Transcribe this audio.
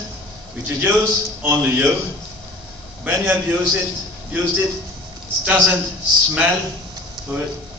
Which you use only you. When you have used it, it doesn't smell for.